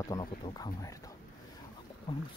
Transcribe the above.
後のことを考えると。ここに。